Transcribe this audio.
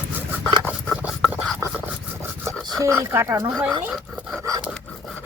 শিল কাটানো হয়নি।